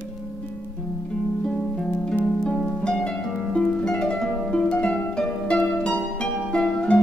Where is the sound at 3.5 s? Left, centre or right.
Centre.